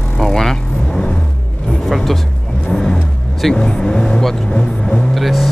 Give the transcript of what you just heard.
Vamos, buena. Falto 5, 4, 3.